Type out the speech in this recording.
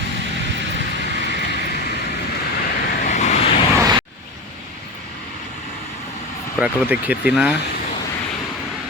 પ્રાકૃતિક ખેતીના.